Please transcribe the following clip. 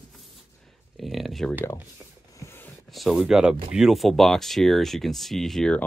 And here we go. So we've got a beautiful box here, as you can see here.